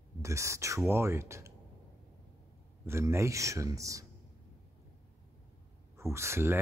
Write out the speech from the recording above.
Destroyed the nations whose